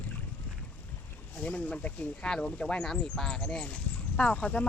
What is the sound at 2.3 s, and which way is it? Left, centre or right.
Speech, centre.